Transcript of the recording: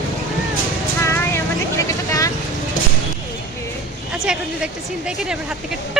High, আমাদের কেনাকাটা ডান। আচ্ছা, এখন যদি একটা ছিনতাই করে আমার হাত থেকে।